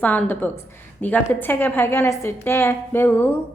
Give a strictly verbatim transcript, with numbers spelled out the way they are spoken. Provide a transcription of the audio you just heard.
Found the books. 네가 그 책을 발견했을 때 매우.